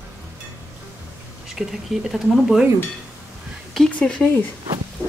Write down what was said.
Acho que ele tá aqui. Ele tá tomando banho. O que que você fez?